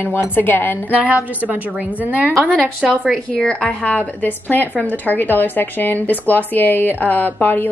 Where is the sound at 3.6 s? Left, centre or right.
Left.